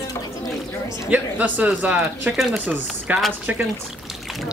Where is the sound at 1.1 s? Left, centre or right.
Centre.